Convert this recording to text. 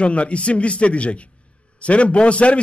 Onlar isim liste diyecek. Senin bonservis.